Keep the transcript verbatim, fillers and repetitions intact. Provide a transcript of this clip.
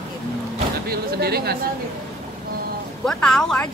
Gitu. Tapi lu sendiri ngasih? Gue tahu aja.